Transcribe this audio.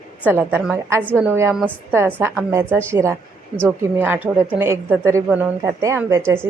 चला तर मग आज बनवूया मस्त असा आंब्याचा शिरा, जो की मी आठवड्यातून एकदा तरी बनवून खाते आंब्याच्या.